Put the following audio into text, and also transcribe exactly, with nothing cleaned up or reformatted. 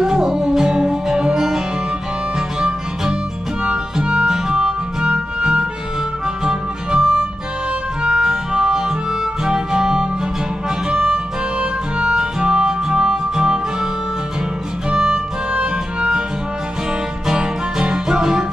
Well, you